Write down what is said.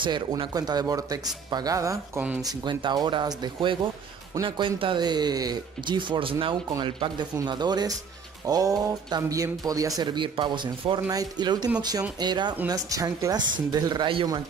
Ser una cuenta de Vortex pagada con 50 horas de juego, una cuenta de GeForce Now con el pack de fundadores, o también podía servir pavos en Fortnite. Y la última opción era unas chanclas del Rayo.